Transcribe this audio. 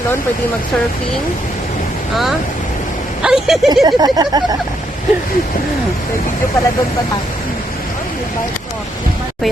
Pwede mag-surfing. Ah? Ay! May video pala doon pa. Oh, may barko.